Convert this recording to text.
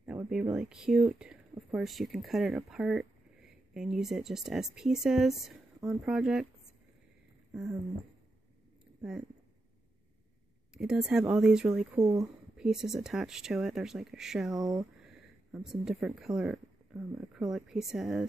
That would be really cute. Of course, you can cut it apart and use it just as pieces on projects. But it does have all these really cool pieces attached to it. There's like a shell, some different color acrylic pieces.